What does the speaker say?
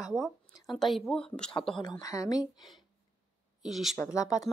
قهوة نطيبوه باش نحطوه لهم حامي يجي شباب. La pâte.